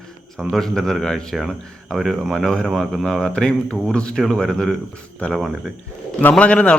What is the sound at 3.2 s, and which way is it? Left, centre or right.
A man's voice, centre.